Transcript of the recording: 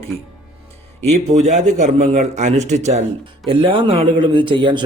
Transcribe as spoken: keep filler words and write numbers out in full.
ഈ പൂജാതി കർമ്മങ്ങൾ അനുഷ്ഠിച്ചാൽ എല്ലാ നാളുകളും ഇത് ചെയ്യാൻ.